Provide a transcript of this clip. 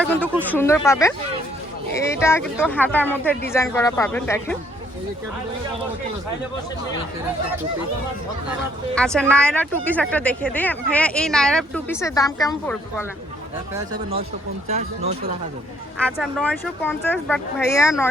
কিন্তু খুব সুন্দর পাবেন। এটা কিন্তু হাতার মধ্যে ডিজাইন করা পাবেন, দেখেন। আচ্ছা, নায়রা টু পিস একটা দেখে দিই ভাইয়া। এই নায়রা টু পিসের দাম কেমন পড়বে বলেন? প্রাইস হবে 950, 900 রাখা যাবে। আচ্ছা, 950, বাট ভাইয়া।